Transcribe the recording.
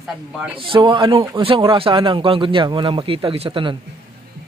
Sandbar. So ano unsang orasa ana ang kuan gud niya mo na makita gid sa tanan?